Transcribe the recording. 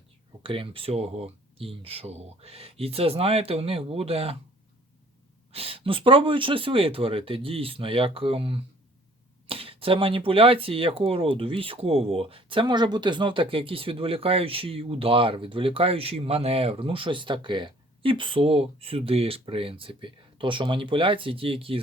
окрім всього іншого. І це, знаєте, у них буде. Ну, спробують щось витворити, дійсно, як. Це маніпуляції якого роду? Військового. Це може бути знов таки якийсь відволікаючий удар, відволікаючий маневр, ну щось таке. І ПСО сюди ж, в принципі. То, що маніпуляції ті, які